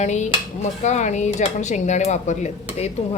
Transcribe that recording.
आणि मका आणि जे आपण शेंगदाणे वापरलेत ते तुम्हाला.